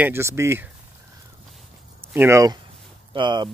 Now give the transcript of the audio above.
Can't just be, you know,